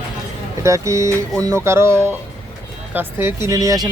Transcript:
এটা কি অন্য কারো কাছ থেকে কিনে নিয়ে আসেন?